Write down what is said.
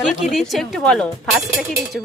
কি কি দিচ্ছ একটু বলো। ফার্স্টটা কি দিচ্ছ?